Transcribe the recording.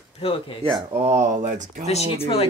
Pillowcase. Yeah. Oh, let's go. The sheets were like.